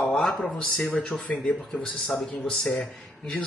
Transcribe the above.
Falar para você vai te ofender porque você sabe quem você é. Em Jesus.